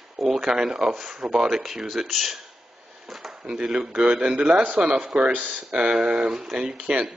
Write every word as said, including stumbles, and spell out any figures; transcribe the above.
All kind of robotic usage, and they look good. And the last one, of course, um, and you can't